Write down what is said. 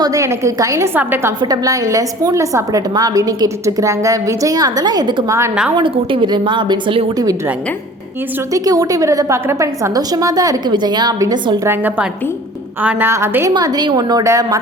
போது எனக்கு கையில் சாப்பிட கம்ஃபர்டபுளாக இல்லை, ஸ்பூனில் சாப்பிடட்டுமா அப்படின்னு கேட்டுட்டு இருக்கிறாங்க. விஜயா அதெல்லாம் எதுக்குமா, நான் உனக்கு ஊட்டி விடுறேமா அப்படின்னு சொல்லி ஊட்டி விடுறாங்க. நீ ஸ்ருதிக்கு ஊட்டி விடுறதை பார்க்குறப்ப எனக்கு சந்தோஷமாக தான் இருக்குது விஜயா அப்படின்னு சொல்கிறாங்க பாட்டி. ஆனால் அதே மாதிரி உன்னோட